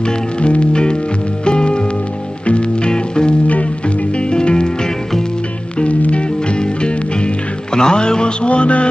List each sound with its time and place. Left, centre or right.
0.0 s music: left
3.4 s music: left
4.2 s music: left
5.8 s music: left